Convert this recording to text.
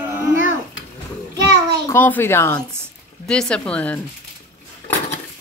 No. Confidence. Discipline.